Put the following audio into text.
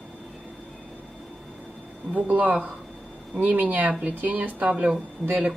В углах, не меняя плетение, ставлю Delica.